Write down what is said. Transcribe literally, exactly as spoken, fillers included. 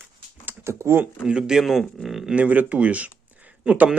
Таку людину не врятуєш. Ну, там.